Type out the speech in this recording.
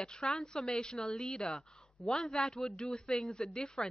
A transformational leader, one that would do things differently.